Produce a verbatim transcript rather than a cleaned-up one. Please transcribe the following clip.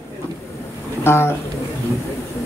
Uh,